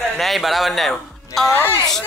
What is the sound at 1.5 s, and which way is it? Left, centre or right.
Speech, left.